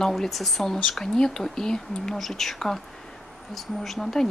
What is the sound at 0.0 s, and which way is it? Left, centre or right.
Speech, centre.